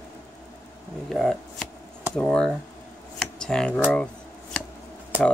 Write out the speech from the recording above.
We got Thor, Tangrowth,